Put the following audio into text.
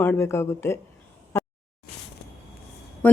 ಮಾಡಬೇಕಾಗುತ್ತೆ.